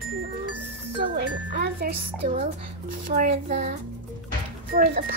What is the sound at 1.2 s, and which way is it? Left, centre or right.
Wind chime, right.